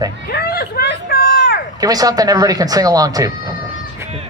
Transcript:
Careless Whisper! Give me something everybody can sing along to.